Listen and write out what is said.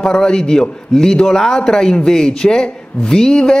Parola di Dio. L'idolatra invece vive